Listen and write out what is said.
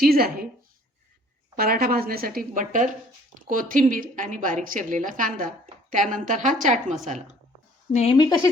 चीज आहे. पराठा भाजण्यासाठी बटर, कोथिंबीर आणि बारीक चिरलेला कांदा, त्यानंतर हा चाट मसाला. नेहमी कशी.